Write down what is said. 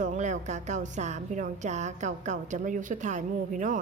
2 แล้วก็ 93 พี่น้องจ๋า 99 จะมาอยู่สุดท้ายหมู่พี่น้อง